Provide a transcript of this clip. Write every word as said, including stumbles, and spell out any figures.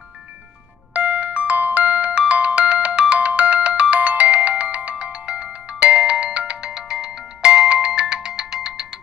(no speech)